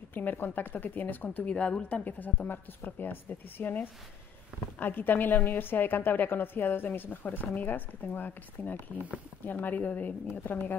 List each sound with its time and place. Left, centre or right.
0.1 s a woman's voice: left
1.6 s a woman's voice: left
1.9 s a woman's voice: left